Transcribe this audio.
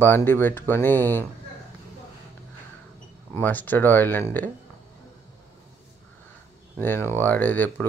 బాండి పెట్టుకొని mustard oil అండి నేను వాడేది ఎప్పుడు.